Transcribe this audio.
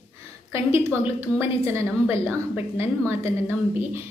ಖಂಡಿತವಾಗ್ಲೂ ತುಂಬಾ ಜನ ನಂಬಲ್ಲ, ಬಟ್ ನನ್ನ ಮಾತನ್ನು ನಂಬಿ.